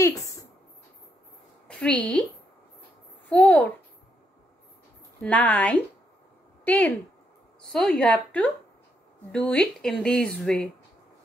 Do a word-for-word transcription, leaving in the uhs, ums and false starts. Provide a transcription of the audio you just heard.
Six, three, four, nine, ten. So you have to do it in this way.